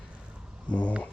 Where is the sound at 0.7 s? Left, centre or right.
Left.